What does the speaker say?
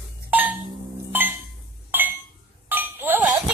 Blow out the